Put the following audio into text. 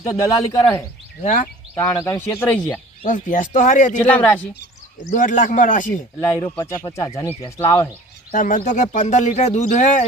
તો દલાલી કરે હે. હે? તાણે તમે છેતરાઈ ગયા. તો ભેંસ તો સારી હતી. કેટલામાં રાશી? 1.5 લાખમાં રાશી છે. એટલે હીરો 50-50 હજારની ભેંસ લાવે હે. તાર મને તો કે 15 લીટર દૂધ હે.